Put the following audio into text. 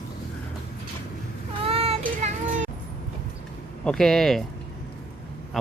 ที่ล้างมือ โอเค